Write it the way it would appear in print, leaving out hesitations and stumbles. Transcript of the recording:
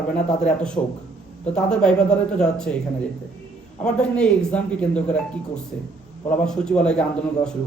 না, তাদের এত শোক, তো তাদের ভাই ব্রাদারাই তো যাচ্ছে এখানে যেতে। আবার দেখেন এই এক্সামকে কেন্দ্র করে কি করছে, আবার সচিবালয়কে আন্দোলন করা শুরু।